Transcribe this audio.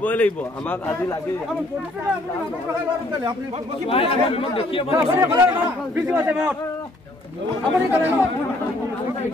লাগিব, আমাক আজি লাগে।